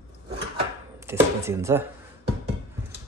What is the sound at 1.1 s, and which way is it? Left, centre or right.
Speech, centre.